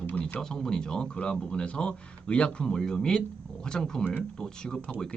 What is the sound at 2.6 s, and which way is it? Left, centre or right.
Speech, centre.